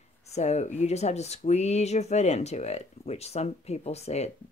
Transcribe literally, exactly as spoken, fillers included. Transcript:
So you just have to squeeze your foot into it, which some people say it.